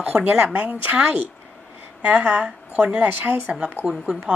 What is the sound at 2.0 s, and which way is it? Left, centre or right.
A woman's voice, right.